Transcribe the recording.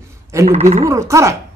بذور القرع.